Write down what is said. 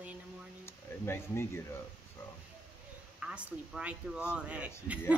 In the morning. It makes me get up, so. I sleep right through all that. Yeah,